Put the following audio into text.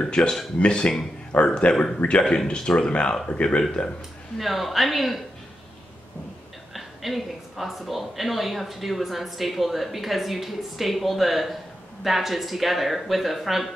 Just missing or that were rejected and just throw them out or get rid of them? No, I mean, anything's possible. And all you have to do is unstaple because you staple the batches together with a front